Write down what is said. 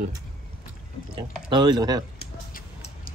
Tươi luôn ha.